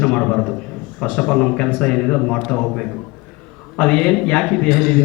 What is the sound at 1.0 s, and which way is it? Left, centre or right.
Speech, left.